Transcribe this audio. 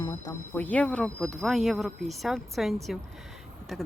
Там по євро, по 2 євро, 50 центів і так.